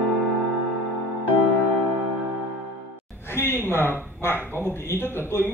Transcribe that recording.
Khi mà bạn có một cái ý thức là tôi.